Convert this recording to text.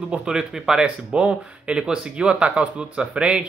Do Bortoleto me parece bom, ele conseguiu atacar os pilotos à frente.